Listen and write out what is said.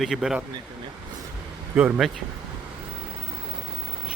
Berat Nehri'ni görmek.